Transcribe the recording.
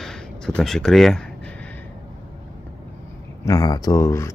Co tam się kryje? Aha, to.